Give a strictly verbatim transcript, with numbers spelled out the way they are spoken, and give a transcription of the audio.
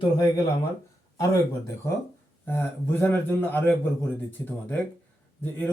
উত্তর হয়ে গেল আমার। আরও একবার দেখো, বোঝানোর জন্য আরও একবার করে দিচ্ছি তোমাদের যে।